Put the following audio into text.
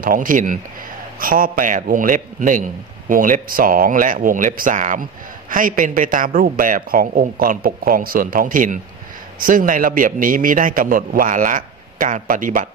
ท้องถิ่น ข้อ 8 วงเล็บ 1 วงเล็บ 2 และวงเล็บ 3 ให้เป็นไปตามรูปแบบขององค์กรปกครองส่วนท้องถิ่น ซึ่งในระเบียบนี้มิได้กำหนดวาระการปฏิบัติ